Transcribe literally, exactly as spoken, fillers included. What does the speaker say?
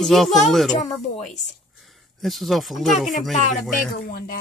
Is awful little. Drummer boys. This is awful little I'm talking about for me to be wearing. a bigger one, Dad.